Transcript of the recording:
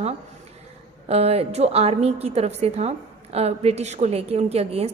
जो आर्मी की तरफ से था ब्रिटिश को लेके उनके अगेंस्ट।